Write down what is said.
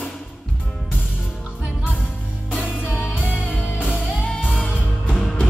Auch wenn grad Winter ist.